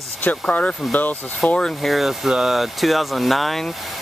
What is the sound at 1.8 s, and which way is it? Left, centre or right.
Speech, centre.